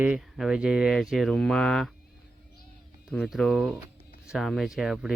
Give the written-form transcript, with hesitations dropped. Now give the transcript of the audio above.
હવે જઈ રહ્યા છીએ રૂમમાં. તો મિત્રો, સામે છે આપણી.